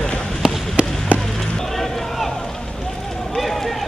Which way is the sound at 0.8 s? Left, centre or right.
Right.